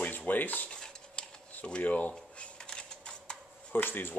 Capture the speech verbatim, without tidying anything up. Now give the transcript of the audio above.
Waste. So we'll push these